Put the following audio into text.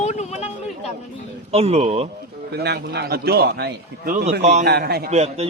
หนูมานั่งไม่ถึง3 นาที เอาเหรอ เพิ่งนั่งเพิ่งนั่ง อ่ะโจ้ บอกให้ แล้วรู้สึกกองเปลือกจะ